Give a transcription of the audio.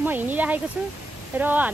म हिँडिरहेको छु र।